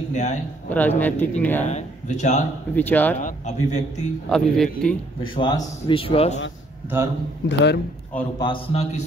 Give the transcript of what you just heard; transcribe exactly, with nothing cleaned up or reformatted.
न्याय, राजनैतिक न्याय, विचार, विचार, अभिव्यक्ति, अभिव्यक्ति, विश्वास, विश्वास, धर्म धर्म और उपासना की।